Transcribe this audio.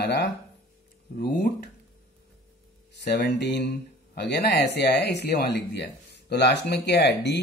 हमारा √17 आ गया ना, ऐसे आया इसलिए वहां लिख दिया। तो लास्ट में क्या है, डी।